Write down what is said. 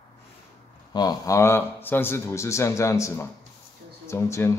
哦，好了，上视图是像这样子嘛，中间。